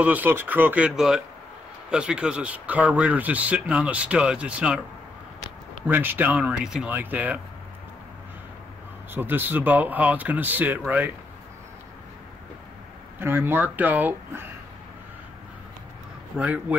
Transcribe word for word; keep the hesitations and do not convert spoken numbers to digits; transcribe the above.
This looks crooked, but that's because this carburetor is just sitting on the studs. It's not wrenched down or anything like that. So this is about how it's gonna sit, right? And I marked out right where.